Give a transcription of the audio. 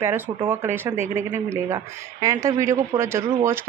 प्यारे सूटों का कलेक्शन देखने के लिए मिलेगा। एंड तक वीडियो को पूरा जरूर वॉच।